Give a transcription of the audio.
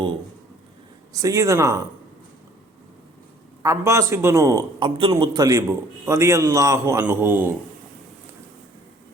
சையீதனா Abbas இப்னு அப்துல் முத்தலிப் ரலியல்லாஹு அன்ஹு.